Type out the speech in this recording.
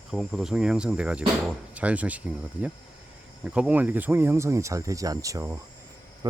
거봉포도 송이 형성돼 가지고 자연수정 시킨 거거든요. 거봉은 이렇게 송이 형성이 잘 되지 않죠.